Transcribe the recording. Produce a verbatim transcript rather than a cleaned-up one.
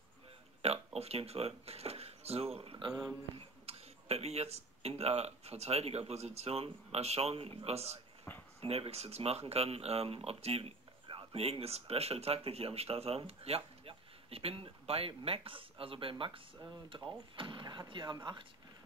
Ja, auf jeden Fall. So, ähm, wenn wir jetzt in der Verteidigerposition mal schauen, was Navix jetzt machen kann, ähm, ob die eine irgendeine Special-Taktik hier am Start haben. Ja, ich bin bei Max, also bei Max äh, drauf. Er hat hier am acht.